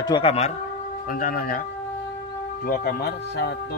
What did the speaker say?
Dua kamar rencananya, dua kamar, satu.